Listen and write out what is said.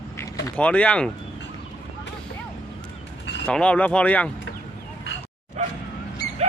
พอหรือยัง สองรอบแล้วพอหรือยัง